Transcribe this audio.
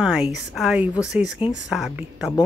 Mas aí vocês quem sabe, tá bom?